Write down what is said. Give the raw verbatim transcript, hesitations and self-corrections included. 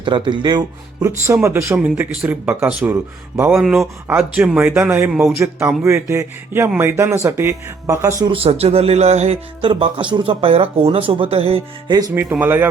क्षेत्रातील देव वृत्सम दशम हिंदकेसरी बकासूर. भावांनो, आज जे मैदान आहे मौजे तांबवे येथे, या मैदानासाठी बकासूर सज्ज झालेला आहे. तर बकासूरचा पायरा कोणासोबत आहे हेच मी तुम्हाला या.